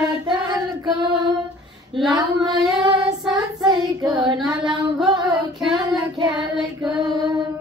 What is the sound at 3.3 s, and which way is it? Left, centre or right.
Child singing, centre.